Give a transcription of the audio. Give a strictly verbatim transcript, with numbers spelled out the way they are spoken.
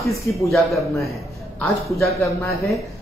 किसकी पूजा करना है? आज पूजा करना है।